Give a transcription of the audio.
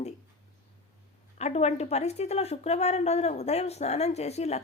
అటువంటి పరిస్థితిలో శుక్రవారం రోజున ఉదయం స్నానం చేసి.